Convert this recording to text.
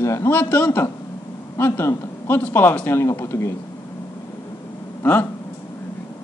Não é tanta. Não é tanta. Quantas palavras tem a língua portuguesa? Hã?